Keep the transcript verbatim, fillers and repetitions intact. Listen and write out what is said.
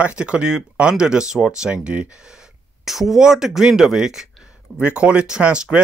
Practically under the Svartsengi, toward the Grindavik. We call it transgressive.